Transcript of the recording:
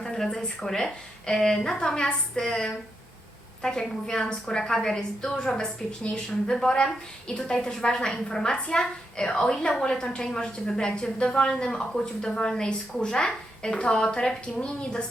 Ten rodzaj skóry. Natomiast, tak jak mówiłam, skóra kawior jest dużo bezpieczniejszym wyborem i tutaj też ważna informacja, o ile Wallet on Chain możecie wybrać w dowolnym okuciu, w dowolnej skórze, to torebki mini.